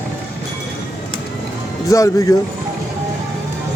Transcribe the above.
Güzel bir gün.